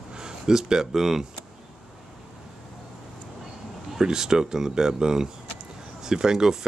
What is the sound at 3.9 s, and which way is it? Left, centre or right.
Speech, centre.